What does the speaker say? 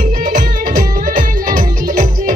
मनाचा लाली.